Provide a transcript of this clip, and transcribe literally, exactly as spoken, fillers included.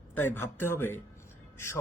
তাই ভাবতে হবে।